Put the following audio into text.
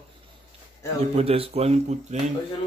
Depois da escola indo pro treino.